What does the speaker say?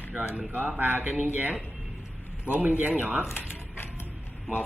Rồi mình có ba cái miếng dán, 4 miếng dán nhỏ, một.